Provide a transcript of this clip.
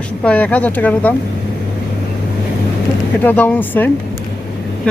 প্রায় 1000 টাকার দাম। এটার দাম সেম।